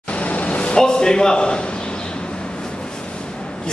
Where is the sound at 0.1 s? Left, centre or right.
Left.